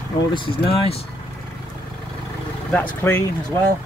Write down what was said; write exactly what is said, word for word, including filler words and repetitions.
Oh, this is nice. That's clean as well.